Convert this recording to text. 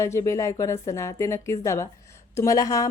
जे bell icon असतं ना ते नक्कीच दाबा. तुम्हाला हा.